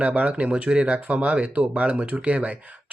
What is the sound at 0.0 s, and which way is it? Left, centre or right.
Speech, right.